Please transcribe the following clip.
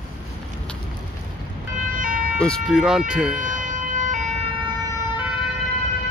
Aspirante.